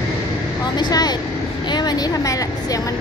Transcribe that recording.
อ๋อไม่ใช่ เอ๊ะวันนี้ทำไมเสียงมัน